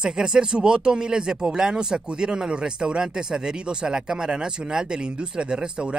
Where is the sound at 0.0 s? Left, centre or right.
Centre.